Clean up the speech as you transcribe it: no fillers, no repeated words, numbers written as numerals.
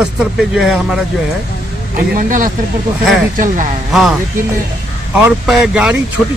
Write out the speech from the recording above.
स्तर पे जो है हमारा जो है अनुमंडल स्तर पर तो सर अभी चल रहा है। हाँ, लेकिन और गाड़ी छोटी।